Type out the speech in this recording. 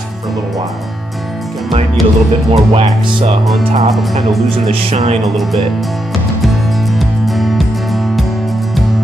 For a little while. I might need a little bit more wax on top. I'm kind of losing the shine a little bit.